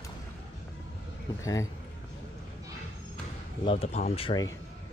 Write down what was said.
Okay. Love the palm tree.